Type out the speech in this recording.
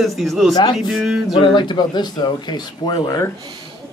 These little skinny dudes. What I liked about this, though, okay, spoiler.